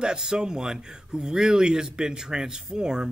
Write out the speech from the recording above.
That someone who really has been transformed.